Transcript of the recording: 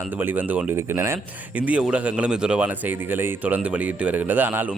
வெளிவந்து கொண்டிருக்கின்றன. இந்திய ஊடகங்களும் இது தொடர்பான செய்திகளை தொடர்ந்து வெளியிட்டு வருகின்றது. ஆனால்